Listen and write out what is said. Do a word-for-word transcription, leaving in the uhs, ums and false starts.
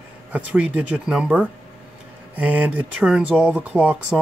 a three-digit number, and it turns all the clocks on.